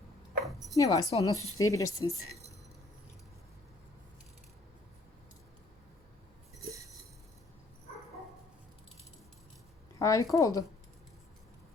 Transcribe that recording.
Ne varsa onunla süsleyebilirsiniz. Harika oldu.